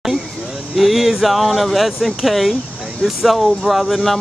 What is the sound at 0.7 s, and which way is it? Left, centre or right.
Speech, centre.